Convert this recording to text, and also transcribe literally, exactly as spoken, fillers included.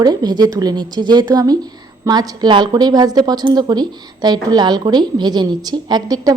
করে ভেজে তুলে নিচ্ছি। যেহেতু আমি মাছ লাল করেই ভাজতে পছন্দ করি, তাই একটু লাল করেই ভেজে নিচ্ছি। একদিকটা।